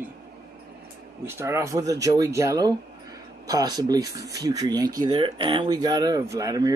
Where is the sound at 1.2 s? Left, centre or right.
Centre.